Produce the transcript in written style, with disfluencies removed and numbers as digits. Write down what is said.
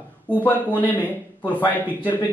ऊपर कोने में प्रोफाइल पिक्चर पे।